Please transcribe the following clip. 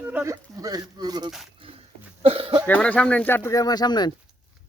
ক্যামেরার সামনে চারটু, ক্যামেরার সামনে।